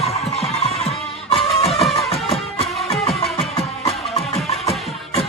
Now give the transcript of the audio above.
(no speech)